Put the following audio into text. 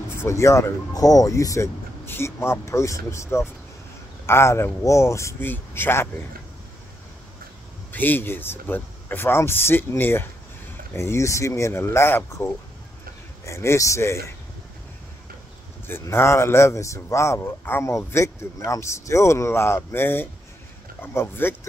For y'all to recall, you said keep my personal stuff out of Wall Street Trappin pages. But if I'm sitting there and you see me in a lab coat and it said the 9/11 survivor, I'm a victim. I'm still alive, man. I'm a victim.